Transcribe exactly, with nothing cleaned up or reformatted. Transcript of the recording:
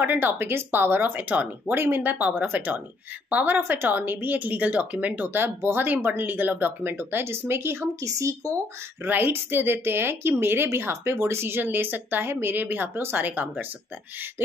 Important topic is power of attorney. What do you mean by power of attorney? Power of attorney भी एक legal document होता है, बहुत ही important legal of document होता है, जिसमें कि हम किसी को राइट्स दे देते हैं कि मेरे बिहाफ पे वो डिसीजन ले सकता है, मेरे बिहाफ पे वो सारे काम कर सकता है। तो।